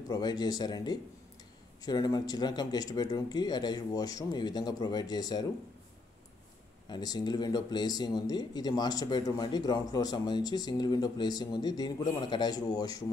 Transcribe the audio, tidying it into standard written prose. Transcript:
Provide చేశారండి. చూడండి, మనకి children come guest బెడ్రూమ్కి అటాచ్డ్ వాష్రూమ్ ఈ విధంగా ప్రొవైడ్ చేశారు. And single window placing ఉంది. ఇది మాస్టర్ బెడ్రూమ్ అండి. గ్రౌండ్ ఫ్లోర్ సంబంధించి single window placing ఉంది. దీనికి కూడా మనకు అటాచ్డ్ వాష్రూమ్.